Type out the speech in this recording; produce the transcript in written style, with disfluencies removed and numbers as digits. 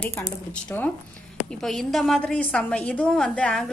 கண்டுபிடிச்சிட்டோம். இப்போ இந்த மாதிரி சம்ம இதுவும் வந்து ஆங்கிள்.